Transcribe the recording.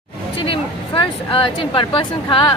Chini first chini purpose wngkha.